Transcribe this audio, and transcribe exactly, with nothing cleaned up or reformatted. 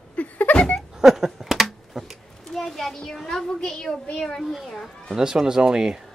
Yeah, Daddy, you'll never get your beer in here. And this one is only